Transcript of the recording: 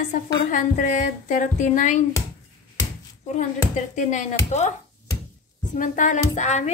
Sa 439. 439 na to. Samantalang sa amin,